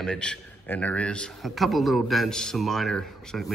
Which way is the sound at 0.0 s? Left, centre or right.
Centre.